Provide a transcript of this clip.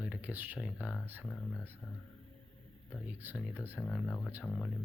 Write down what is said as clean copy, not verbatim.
이렇게 수정이가 생각나서 또 익순이도 생각나고 장모님.